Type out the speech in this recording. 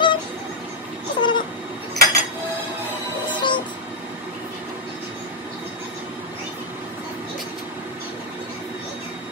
Just a little bit. Straight.